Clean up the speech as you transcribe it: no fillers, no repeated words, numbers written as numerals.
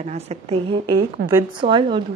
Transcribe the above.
बना सकते हैं, एक विद सॉइल और।